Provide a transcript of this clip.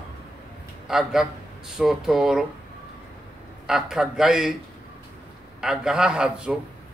Agasotoro, akagaye, agahahazo.